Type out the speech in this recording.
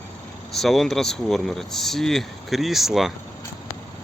Салон трансформер. Ці крісла.